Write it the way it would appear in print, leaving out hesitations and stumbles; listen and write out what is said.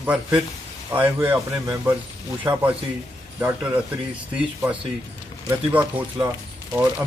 बार फिर आए हुए अपने मेंबर उषा पासी, डॉक्टर अत्री, सतीश पासी, प्रतिभा खोसला और।